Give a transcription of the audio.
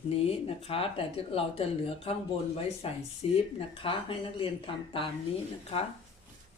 นี้นะคะ แต่เราจะเหลือข้างบนไว้ใส่ซิปนะคะ ให้นักเรียนทำตามนี้นะคะ